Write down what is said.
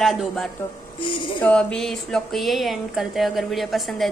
दो बार। तो अभी इस व्लॉग को यही एंड करते हैं। अगर वीडियो पसंद आए।